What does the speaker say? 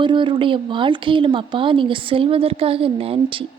ஒருவருடைய வாழ்க்கையிலும் அப்பா நீங்கள் செல்வதற்காக நன்றி.